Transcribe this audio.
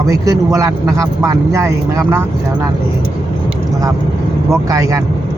ไปขึ้นอุบลรัตน์นะครับบ้านใหญ่เองนะครับนะแถวนั้นเอง นะครับบ่ไกลกัน